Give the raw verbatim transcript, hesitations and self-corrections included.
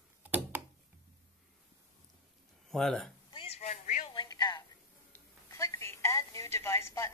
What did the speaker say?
Voilà. Please run Reolink app. Click the Add New Device button.